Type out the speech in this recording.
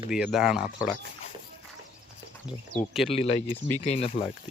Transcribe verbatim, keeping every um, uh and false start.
દઈએ દાણા થોડાક. જો ભૂખ કેટલી લાગી છે, બી કઈ નથી લાગતી.